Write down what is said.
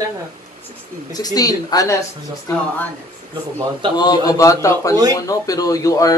16. 16, honest. Oh, honest. Naku, bata. Oh, kabata pa nimo, no, pero you are